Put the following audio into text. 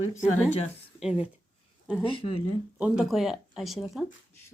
Koyup saracağız. Evet. Şöyle. Onu da koy Ayşe bakalım.